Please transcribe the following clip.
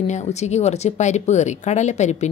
പിന്നെ ഉച്ചയ്ക്ക് കുറച്ച് പരിപ്പ് കറി, കടലപ്പരിപ്പിന്റെ.